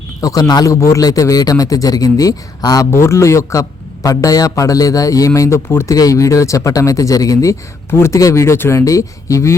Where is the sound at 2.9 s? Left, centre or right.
Left.